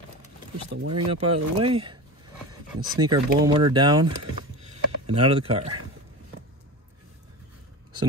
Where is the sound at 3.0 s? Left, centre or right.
Centre.